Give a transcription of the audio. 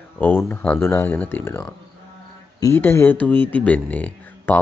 ඔවුන් හඳුනාගෙන තිබෙනවා. ඊට හේතු වී තිබෙන්නේ.